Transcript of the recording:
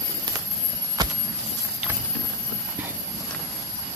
(no speech)